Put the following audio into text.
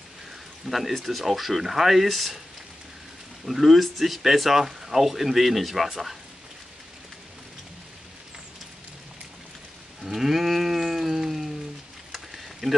Und dann ist es auch schön heiß und löst sich besser, auch in wenig Wasser. In